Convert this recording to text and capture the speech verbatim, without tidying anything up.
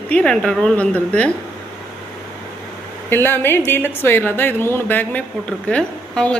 ரெண்டரை ரோல் வந்துடுது. எல்லாமே டீலக்ஸ் ஒயரில் தான் இது மூணு பேக்குமே போட்டிருக்கு. அவங்க.